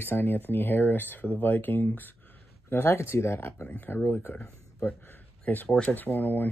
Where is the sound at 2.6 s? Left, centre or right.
Left.